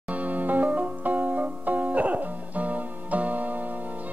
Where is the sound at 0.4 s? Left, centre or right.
Right.